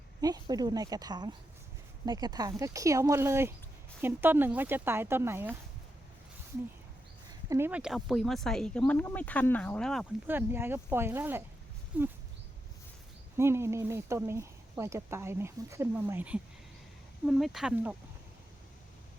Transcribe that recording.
เอ๊ะไปดูในกระถาง ในกระถางก็เขียวหมดเลย เห็นต้นหนึ่งว่าจะตายต้นไหนวะ นี่ อันนี้ว่าจะเอาปุ๋ยมาใส่อีกมันก็ไม่ทันหนาวแล้วอ่ะเพื่อนๆยายก็ปล่อยแล้วแหละ นี่นี่นี่นี่ต้นนี้ว่าจะตายเนี่ยมันขึ้นมาใหม่เนี่ย มันไม่ทันหรอก